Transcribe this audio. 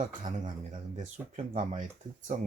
가능합니다. 근데 수평가마의 특성.